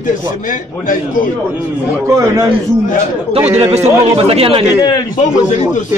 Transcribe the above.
Desime na Ikoyo. Ikoyo na Nzungu. Ntango Delo apesi mbongo, bazalaki ya nani? Mbongo ezali.